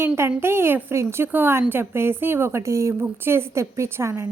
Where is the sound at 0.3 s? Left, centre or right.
Right.